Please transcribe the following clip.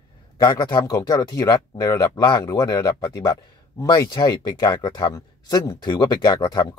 การกระทำของเจ้าหน้าที่รัฐในระดับล่างหรือว่าในระดับปฏิบัติ ไม่ใช่เป็นการกระทำซึ่งถือว่าเป็นการกระทำ